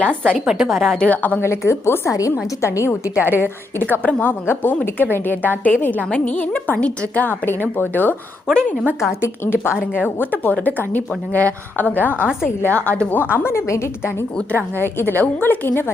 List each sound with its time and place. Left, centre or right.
0.3 s a woman's voice: centre
0.9 s a woman's voice: centre
1.4 s a woman's voice: left
3.2 s a woman's voice: right
3.9 s a woman's voice: left
8.5 s a woman's voice: centre
9.0 s a woman's voice: left